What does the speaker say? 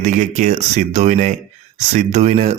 വേദികയ്ക്ക് സിദ്ധുവിനെ, സിദ്ധുവിന്.